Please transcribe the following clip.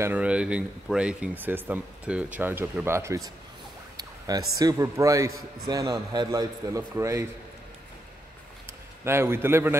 Generating braking system to charge up your batteries. Super bright xenon headlights, they look great. Now we deliver.